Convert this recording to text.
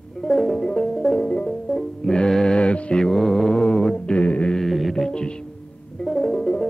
ነፍሴ ወደደችሽ።